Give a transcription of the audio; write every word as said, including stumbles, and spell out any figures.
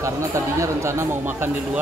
Karena tadinya rencana mau makan di luar.